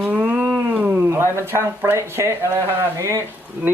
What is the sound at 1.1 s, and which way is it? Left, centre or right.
Speech, right.